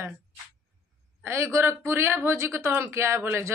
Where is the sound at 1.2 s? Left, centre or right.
Right.